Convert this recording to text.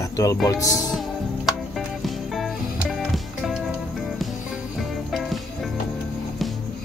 12 volts.